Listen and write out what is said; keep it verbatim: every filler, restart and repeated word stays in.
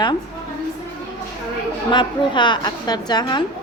Mafruha Akter Jahan.